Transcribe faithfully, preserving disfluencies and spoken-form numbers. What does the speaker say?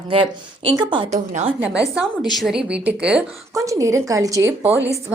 இங்க பார்த்தோம்னா நம்ம சாமுண்டீஸ்வரி வீட்டுக்கு கொஞ்ச நேரம் கழிச்சு போலீஸ்.